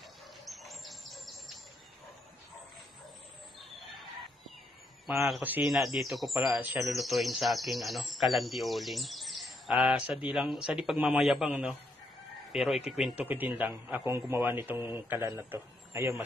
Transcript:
Mga kusina, dito ko pala siya lulutuin sa aking kalan di uling. Sa di pagmamayabang, no. Pero ikikwento ko din lang, ako ang gumawa nitong kalan na to. Ayun,